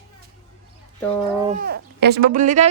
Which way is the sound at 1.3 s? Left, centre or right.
Right.